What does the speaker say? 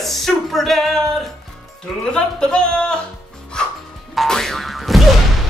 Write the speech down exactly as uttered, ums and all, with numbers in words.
Super Dad! Da-da-da-da-da!